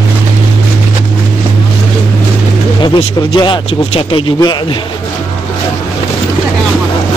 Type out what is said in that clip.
Habis kerja cukup capek juga.